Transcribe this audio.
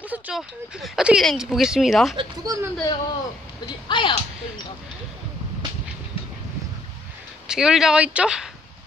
부쉈죠? 어떻게 되는지 보겠습니다. 죽었는데요. 어디 아야! 저기 의자가 있죠?